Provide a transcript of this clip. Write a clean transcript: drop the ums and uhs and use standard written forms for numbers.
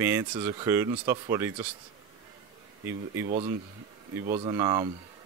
Experiences occurred and stuff where he wasn't.